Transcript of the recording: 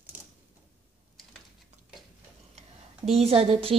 These are the three